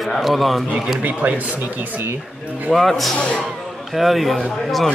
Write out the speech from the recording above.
Hold on. Are you gonna be playing Sneaky C? What? Hell yeah. He's on.